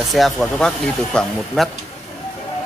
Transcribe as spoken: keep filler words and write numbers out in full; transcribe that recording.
Xe phù hợp cho các bác đi từ khoảng một mét.